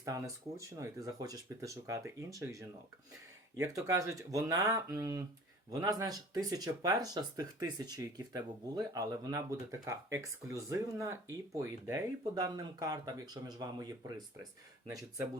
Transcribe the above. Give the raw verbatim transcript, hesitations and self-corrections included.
Стане скучно, і ти захочеш піти шукати інших жінок. Як то кажуть, вона, м, вона, знаєш, тисяча перша з тих тисячі, які в тебе були, але вона буде така ексклюзивна і по ідеї, по даним картам, якщо між вами є пристрасть, значить, це буде.